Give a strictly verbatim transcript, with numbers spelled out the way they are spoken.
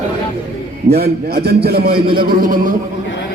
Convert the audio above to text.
ഞാൻ അചഞ്ചലമായി നിലകൊള്ളുമെന്ന്.